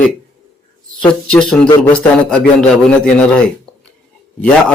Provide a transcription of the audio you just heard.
स्वच्छ सुंदर बसस्थानक अभियान राबवण्यात येणार आहे. या.